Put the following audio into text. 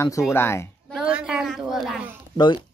នសួគ៌ដែរ ដូចឋានសួគ៌ដែរ ដូច។